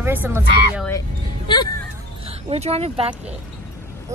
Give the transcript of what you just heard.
And let's video it. We're trying to back it.